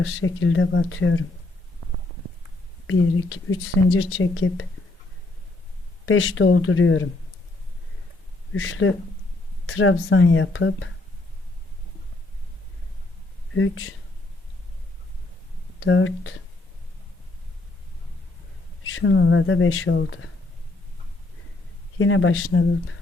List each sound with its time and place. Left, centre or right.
0.0 s speech: left
2.8 s speech: left
6.1 s speech: left
8.5 s speech: left
13.6 s speech: left
15.8 s speech: left
18.9 s speech: left
21.9 s speech: left